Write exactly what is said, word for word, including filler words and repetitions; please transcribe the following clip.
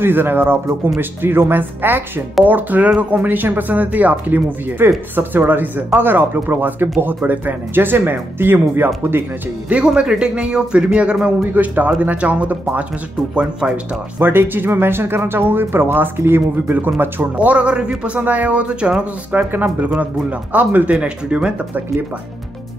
Reason, अगर आप लोग को mystery, romance, action और थ्रिलर का कॉम्बिनेशन पसंद है तो ये आपके लिए मूवी है। फिफ्थ सबसे बड़ा रीजन, अगर आप लोग प्रभास के बहुत बड़े फैन हैं जैसे मैं हूँ तो ये मूवी आपको देखना चाहिए। देखो मैं क्रिटिक नहीं हूँ, फिर भी अगर मैं मूवी को स्टार देना चाहूंगा तो पांच में से two point five star. But एक चीज मैं मेंशन करना चाहूंगा कि प्रभास के लिए मूवी बिल्कुल मत छोड़ना। और अगर रिव्यू पसंद आया हो तो चैनल को सब्सक्राइब करना बिल्कुल मत भूलना। अब मिलते हैं नेक्स्ट वीडियो में, तब तक के लिए बाय।